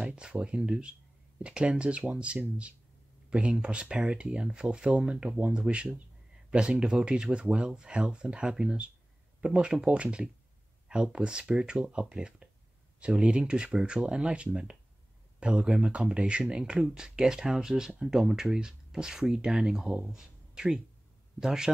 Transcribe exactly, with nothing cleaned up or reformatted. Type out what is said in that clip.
Sites for Hindus, it cleanses one's sins, bringing prosperity and fulfillment of one's wishes, blessing devotees with wealth, health, and happiness, but most importantly, help with spiritual uplift, so leading to spiritual enlightenment. Pilgrim accommodation includes guest houses and dormitories, plus free dining halls. three. Darshan.